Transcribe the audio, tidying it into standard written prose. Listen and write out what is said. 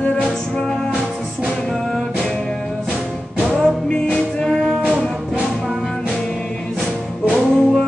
That I tried to swim against brought me down upon my knees. Oh,